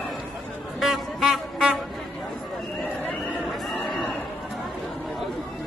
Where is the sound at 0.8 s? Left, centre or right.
Centre.